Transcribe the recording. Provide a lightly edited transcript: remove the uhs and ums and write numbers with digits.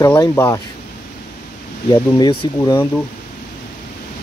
Lá embaixo. E a do meio segurando.